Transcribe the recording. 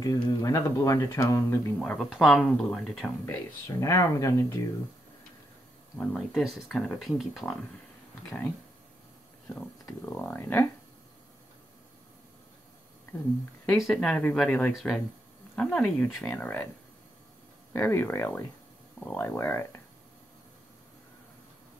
Do another blue undertone, maybe more of a plum blue undertone base. So now I'm going to do one like this. It's kind of a pinky plum. Okay, so let's do the liner. Because face it, not everybody likes red. I'm not a huge fan of red. Very rarely will I wear it.